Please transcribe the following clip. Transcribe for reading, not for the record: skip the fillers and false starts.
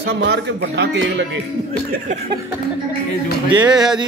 مار کے وڈا کیک لگے۔ یہ ہے جی۔